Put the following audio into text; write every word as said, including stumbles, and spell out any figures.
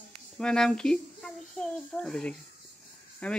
তোমাৰ নাম কি? অভিষেক। আমি।